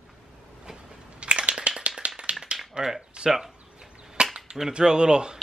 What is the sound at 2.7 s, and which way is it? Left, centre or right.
Speech, centre.